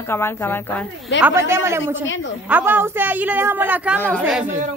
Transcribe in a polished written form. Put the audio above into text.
Cabal, cabal, cabal. Ah, pues démosle mucho. Ah, pues a usted allí le dejamos la cama a usted.